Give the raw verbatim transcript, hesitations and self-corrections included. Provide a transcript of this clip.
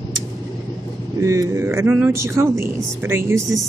Ooh, I don't know what you call these, but I use this.